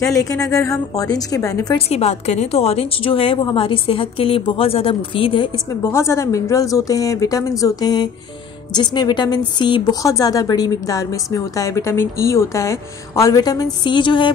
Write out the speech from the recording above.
लेकिन अगर हम ऑरेंज के बेनिफिट्स की बात करें तो ऑरेंज जो है वो हमारी सेहत के लिए बहुत ज़्यादा मुफीद है। इसमें बहुत ज़्यादा मिनरल्स होते हैं, विटामिन्स होते हैं, जिसमें विटामिन सी बहुत ज़्यादा बड़ी मिकदार में इसमें होता है, विटामिन ई होता है और विटामिन सी जो है।